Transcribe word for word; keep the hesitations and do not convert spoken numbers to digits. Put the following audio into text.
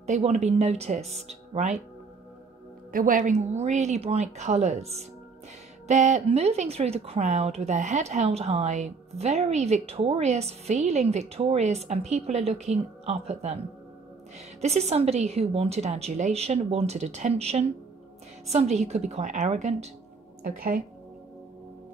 They want to be noticed, right? They're wearing really bright colours. They're moving through the crowd with their head held high, very victorious, feeling victorious, and people are looking up at them. This is somebody who wanted adulation, wanted attention, somebody who could be quite arrogant, okay?